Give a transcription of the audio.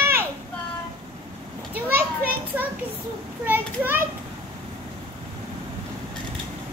Do you like train truck is subscribe?